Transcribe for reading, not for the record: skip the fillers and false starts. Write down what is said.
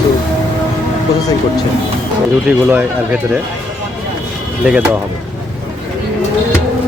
Processing করছে। এই রুটিগুলো এর ভেতরে লেগে দেওয়া হবে।